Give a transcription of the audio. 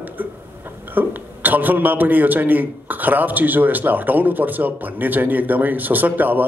छलफलमा पनि यो चाहिँ नि खराब चिज हो, यसलाई हटाउनुपर्छ भन्ने चाहिँ नि एकदमै सशक्त आवाज।